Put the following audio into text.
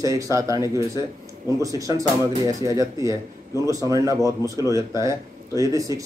एक साथ आने की वजह से उनको शिक्षण सामग्री ऐसी आ जाती है कि उनको समझना बहुत मुश्किल हो जाता है। तो यदि।